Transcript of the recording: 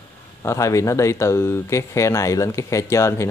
Đó, thay vì nó đi từ cái khe này lên cái khe trên thì.